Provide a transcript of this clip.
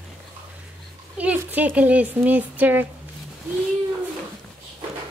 You're ticklish, mister. You.